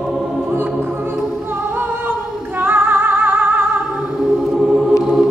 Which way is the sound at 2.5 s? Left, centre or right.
Right.